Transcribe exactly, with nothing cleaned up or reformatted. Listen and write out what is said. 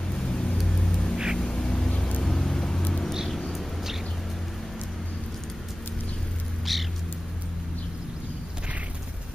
(no speech)